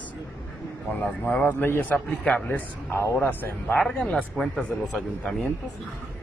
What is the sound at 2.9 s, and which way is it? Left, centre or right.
Speech, left.